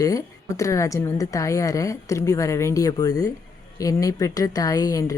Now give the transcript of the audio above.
சமுத்திரராஜன் வந்து தாயாரை திரும்பி வர வேண்டிய பொழுது என்னை பெற்ற தாயே என்று.